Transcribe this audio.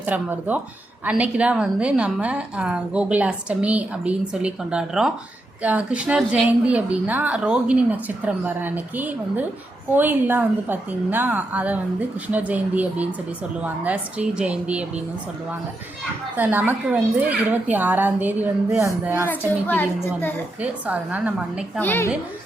வருதோ அன்னைக்கு தான் வந்து நம்ம கோகுலாஷ்டமி அப்படின்னு சொல்லி கொண்டாடுறோம். கிருஷ்ணர் ஜெயந்தி அப்படின்னா ரோகிணி நட்சத்திரம் வர அன்னைக்கு வந்து கோயில்லாம் வந்து பார்த்திங்கன்னா அதை வந்து கிருஷ்ணர் ஜெயந்தி அப்படின்னு சொல்லி சொல்லுவாங்க, ஸ்ரீ ஜெயந்தி அப்படின்னு சொல்லுவாங்க. ஸோ நமக்கு வந்து 26ஆம் தேதி வந்து அந்த அஷ்டமி திதி வந்து வந்திருக்கு. ஸோ அதனால் நம்ம அன்னைக்கு தான் வந்து